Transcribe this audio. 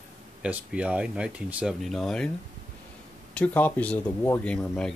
SPI 1979. Two copies of the Wargamer magazine.